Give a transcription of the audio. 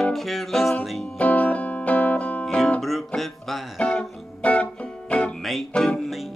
Carelessly you broke the vow you made to me.